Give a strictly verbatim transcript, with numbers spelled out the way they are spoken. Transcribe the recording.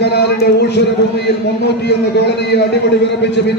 കനാലിന്റെ ഊഷര ഭൂമിയിൽ മുന്നൂറ്റിയൊന്ന് കോളനിയെ അടിമുടി വിറപ്പിച്ച്.